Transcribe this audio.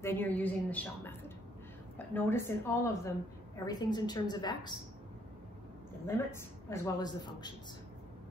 Then you're using the shell method. But notice in all of them, everything's in terms of x, the limits, as well as the functions.